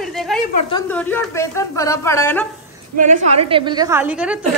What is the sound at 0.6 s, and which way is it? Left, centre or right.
Speech, centre.